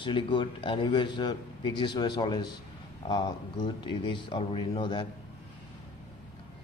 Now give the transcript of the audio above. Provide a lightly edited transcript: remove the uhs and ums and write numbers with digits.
Really good, and you guys Pixys OS always good, you guys already know that.